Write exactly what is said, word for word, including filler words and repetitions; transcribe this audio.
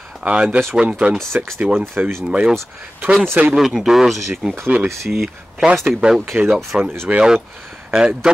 And this one's done sixty-one thousand miles. Twin side loading doors, as you can clearly see, plastic bulkhead up front as well. Uh,